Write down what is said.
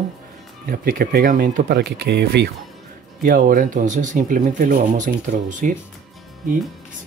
Le apliqué pegamento para que quede fijo. Y ahora entonces simplemente lo vamos a introducir y